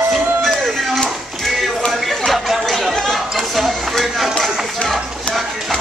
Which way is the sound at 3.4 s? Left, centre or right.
Centre.